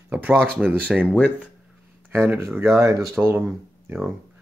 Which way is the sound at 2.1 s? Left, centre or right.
Right.